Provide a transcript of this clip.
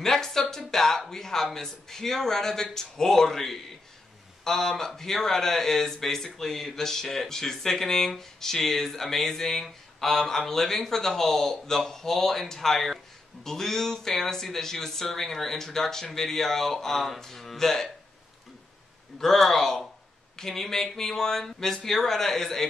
Next up to bat, we have Miss Pieretta Victori. Pieretta is basically the shit. She's sickening. She is amazing. I'm living for the whole entire blue fantasy that she was serving in her introduction video. The girl, can you make me one? Miss Pieretta is a